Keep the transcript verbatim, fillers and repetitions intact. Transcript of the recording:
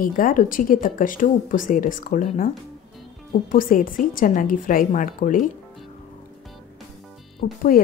ಈಗ ರುಚಿಗೆ ತಕ್ಕಷ್ಟು ಉಪ್ಪು ಸೇರಿಸ್ಕೊಳ್ಳೋಣ. ಉಪ್ಪು ಸೇರಿಸಿ ಚೆನ್ನಾಗಿ ಫ್ರೈ ಮಾಡ್ಕೊಳ್ಳಿ. ಉಪ್ಪು.